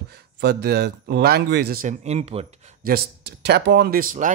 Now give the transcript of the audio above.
for the languages and input. Just tap on this language.